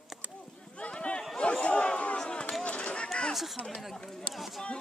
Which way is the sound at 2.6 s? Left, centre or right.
Left.